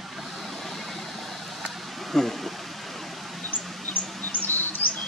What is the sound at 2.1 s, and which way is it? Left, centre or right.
Speech, centre.